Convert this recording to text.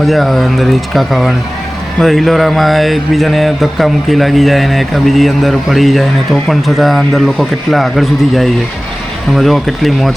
મજા આવે અંદર હિંચકા ખાવાની. હિલોરામાં એકબીજાને ધક્કા મૂકી લાગી જાય ને એકાબીજી અંદર પડી જાય ને તો પણ છતાં અંદર લોકો કેટલા આગળ સુધી જાય છે. તમે જુઓ કેટલી મોજ.